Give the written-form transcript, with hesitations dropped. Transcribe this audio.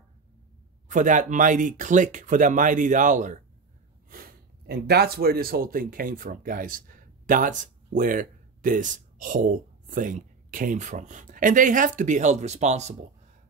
For that mighty click, for that mighty dollar. And that's where this whole thing came from, guys. That's where this whole thing came from. And they have to be held responsible.